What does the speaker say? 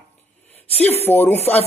Se for um